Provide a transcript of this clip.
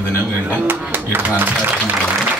ഇതിനു വേണ്ടി ഈ ട്രാൻസാക്ഷൻ.